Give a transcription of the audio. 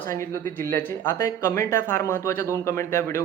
सांगितले होते जिल्ह्याचे. आता एक कमेंट आहे फार महत्त्वाच्या, दोन कमेंट त्या व्हिडिओ.